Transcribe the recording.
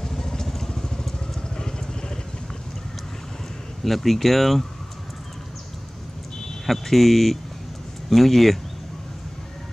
Lovely girl. Happy New Year.